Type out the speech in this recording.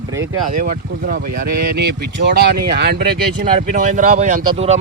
Break అదే పట్టుకుంటున్నా భయ్. అరే నీ పిచ్చోడా, నీ హ్యాండ్ బ్రేక్ వేసి నడిపినవేంద్రా భయ్ అంత దూరం.